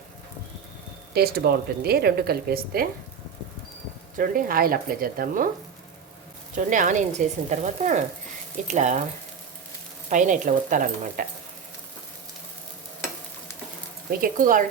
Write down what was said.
Taste బాగుంటుంది రెండు కలిపేస్తే. చూడండి, ఆయిల్ అప్లై చేద్దాము. చూడండి, ఆనియన్స్ వేసిన తర్వాత ఇట్లా పైన ఇట్లా ఒత్తాలన్నమాట. మీకు ఎక్కువ కావాలంటే.